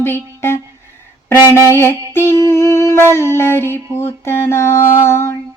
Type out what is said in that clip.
വിട്ട പ്രണയത്തിൻ വല്ലരി പൂത്ത നാൾ.